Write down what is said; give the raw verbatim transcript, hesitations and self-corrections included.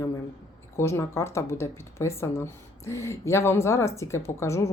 Кожна карта буде підписана. Я вам зараз тільки покажу.